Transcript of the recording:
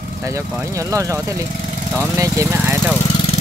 Tại do có nhiều lo rõ thế li đó mẹ chị mẹ ai đâu.